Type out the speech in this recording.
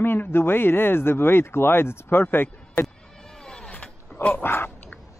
Mean, the way it is, the way it glides, it's perfect. Oh.